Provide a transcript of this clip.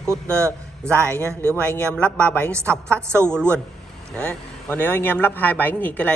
Cốt dài nhá. Nếu mà anh em lắp ba bánh thọc phát sâu vào luôn. Đấy. Còn nếu anh em lắp hai bánh thì cái này.